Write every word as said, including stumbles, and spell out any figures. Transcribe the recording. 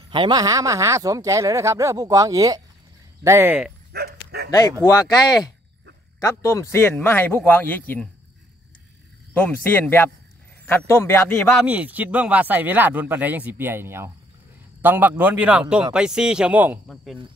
ให้มาหามาหาสมใจเลยนะครับเด้อผู้กองอี ได้ ได้ขัวไก่ กับต้มเสี้ยนมาให้ผู้กองอีกิน ต้มเสี้ยนแบบ ขัดต้มแบบนี้บ้ามีคิดเบื้องว่าใส่เวลาโดนปานใดยังสิเปียนี่เอา ต้องบักโดนพี่น้องต้มไปสี่ชั่วโมง มันเป็น